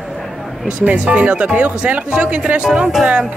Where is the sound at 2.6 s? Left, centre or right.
Centre.